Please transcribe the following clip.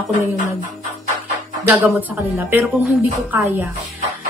Ako na yung naggagamot sa kanila. Pero kung hindi ko kaya,